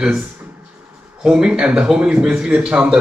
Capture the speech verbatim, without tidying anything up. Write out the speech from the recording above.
Is homing, and the homing is basically a term that